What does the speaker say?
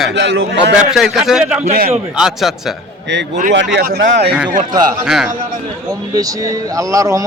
ও ব্যবসায়ীর কাছে। আচ্ছা আচ্ছা। এই গরু হাটি আছে না, এই জগৎটা কম বেশি আল্লাহর রহমত।